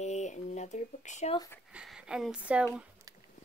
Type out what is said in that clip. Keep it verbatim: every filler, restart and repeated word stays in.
Another bookshelf. And so